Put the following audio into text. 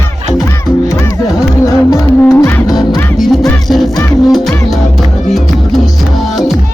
হাগলা মানুয়ারা নদীর দেশের। বাড়ি বরিশাল।